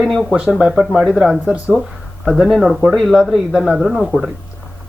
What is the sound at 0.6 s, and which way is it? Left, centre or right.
Speech, centre.